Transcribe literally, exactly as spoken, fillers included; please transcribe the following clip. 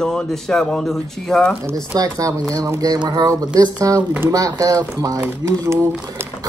Doing this shop on the Uchiha. And it's snack time again. I'm Gamer Harold, but this time we do not have my usual.